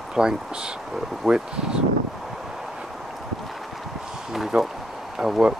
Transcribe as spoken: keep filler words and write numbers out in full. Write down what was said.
Planks width. And we've got our work.